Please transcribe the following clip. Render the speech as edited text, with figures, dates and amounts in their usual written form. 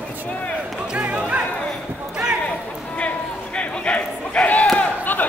그치.